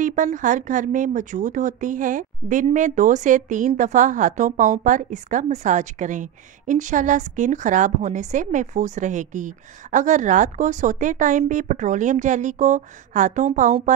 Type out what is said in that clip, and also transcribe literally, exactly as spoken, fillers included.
तकरीबन हर घर में मौजूद होती है। दिन में दो से तीन दफ़ा हाथों पाँव पर इसका मसाज करें, इंशाल्लाह स्किन ख़राब होने से महफूज रहेगी। अगर रात को सोते टाइम भी पेट्रोलियम जेली को हाथों पाँव पर।